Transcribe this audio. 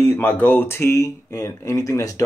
My gold tee and anything that's dark.